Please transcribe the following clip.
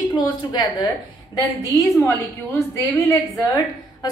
Close together, then these molecules, they will exert a